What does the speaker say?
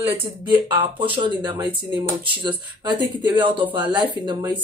Let it be our portion in the mighty name of Jesus. I take it away out of our life in the mighty